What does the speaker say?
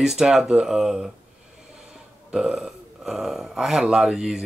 Used to have I had a lot of Yeezy.